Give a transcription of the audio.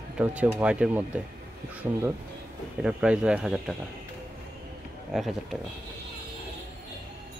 এটা হচ্ছে হোয়াইটের মধ্যে, খুব সুন্দর। এটার প্রাইসও 1000 টাকা, 1000 টাকা।